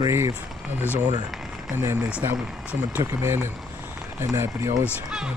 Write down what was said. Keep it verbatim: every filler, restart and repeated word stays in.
Grave of his owner, and then it's that someone took him in and, and that, but he always.